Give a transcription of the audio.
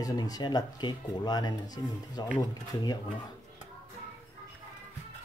Mình sẽ lật cái củ loa này, mình sẽ nhìn thấy rõ luôn cái thương hiệu của nó.